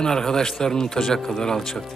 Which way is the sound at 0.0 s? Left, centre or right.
Left.